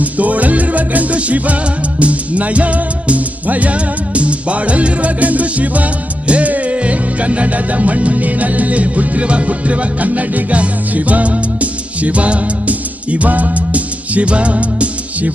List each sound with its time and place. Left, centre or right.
0.0 s music: right